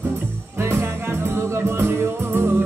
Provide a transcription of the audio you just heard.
Think I got to look up under your hood.